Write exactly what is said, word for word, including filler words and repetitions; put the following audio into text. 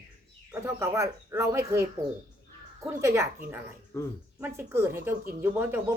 ก็เท่ากับว่าเราไม่เคยปลูก คุณจะอยากกินอะไร อืม มันสิเกิดให้เจ้ากินอยู่บ่เจ้าบ่